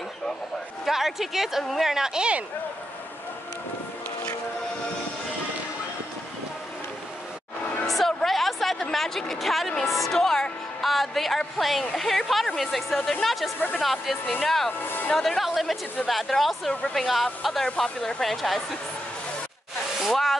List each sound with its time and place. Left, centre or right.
0.8 s a woman's voice: centre
7.8 s a sound: centre
8.9 s a woman's voice: centre
14.8 s music: left
15.1 s music: centre
16.1 s a woman's voice: centre
20.0 s speech: centre